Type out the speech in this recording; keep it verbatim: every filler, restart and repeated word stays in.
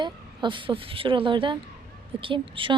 Hafif hafif şuralardan bakayım. Şu an.